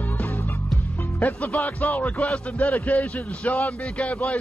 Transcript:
It's the Fox Alt Request and Dedication Show. I'm BK Blaze.